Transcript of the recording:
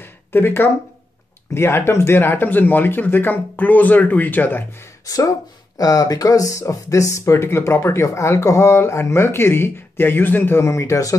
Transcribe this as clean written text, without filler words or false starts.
They become the atoms, their atoms and molecules, they come closer to each other. So because of this particular property of alcohol and mercury, they are used in thermometers. So